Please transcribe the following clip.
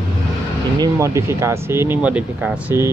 Ini modifikasi, ini modifikasi.